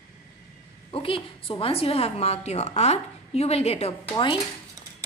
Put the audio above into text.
Okay, so once you have marked your arc, you will get a point.